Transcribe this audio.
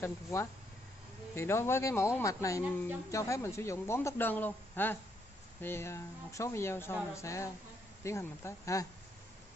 W. Thì đối với cái mẫu mạch này cho phép mình sử dụng 4 tấc đơn luôn ha. Thì một số video sau mình sẽ tiến hành mình test ha.